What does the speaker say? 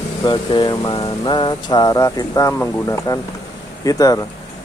Bagaimana cara kita menggunakan heater.